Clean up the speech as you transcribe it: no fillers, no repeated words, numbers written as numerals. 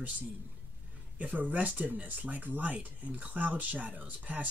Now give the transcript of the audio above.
Seen. If a restiveness like light and cloud shadows pass